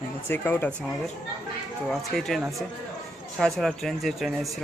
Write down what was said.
Check out আছে আমাদের। তো আজকেই ট্রেন আছে, 6:30 ট্রেন, যে ট্রেনে এসেছিলাম।